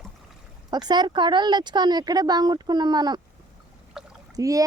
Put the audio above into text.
ఒకసారి కొడవలు తెచ్చుకోను, ఇక్కడే బాగా కుట్టుకున్నాం మనం. ఏ.